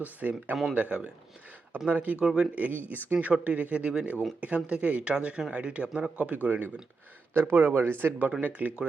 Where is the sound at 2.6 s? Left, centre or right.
Right.